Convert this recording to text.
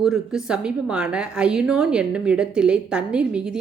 ஊருக்குச் சமீபமான Aenon என்னும் இடத்திலே தண்ணீர் மிகுதியாயிருந்தது.